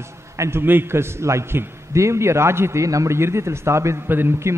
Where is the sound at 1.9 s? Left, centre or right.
Right.